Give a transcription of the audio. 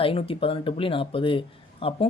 518.40. அப்போ.